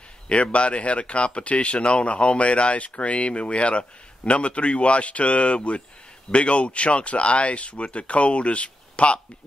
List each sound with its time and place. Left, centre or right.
0.3 s speech: left